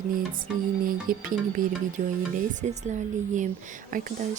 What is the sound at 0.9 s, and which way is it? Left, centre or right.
Music, right.